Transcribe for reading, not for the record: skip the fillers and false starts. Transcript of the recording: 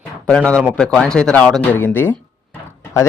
1230 coins అయితే రావడం జరిగింది. అదే.